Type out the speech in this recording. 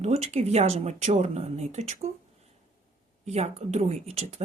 Дочки в'яжемо чорною ниточкою, як другий і четвертий.